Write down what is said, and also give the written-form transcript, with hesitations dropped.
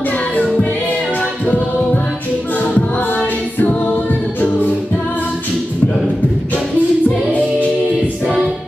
Matter where I go, I keep my heart and soul in the boondocks. I can taste that.